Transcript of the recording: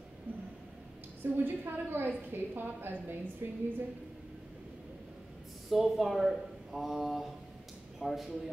So would you categorize K-pop as mainstream music? So far, partially.